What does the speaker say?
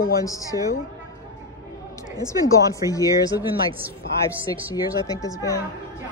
Ones too. It's been gone for years. It's been like 5-6 years, I think it's been.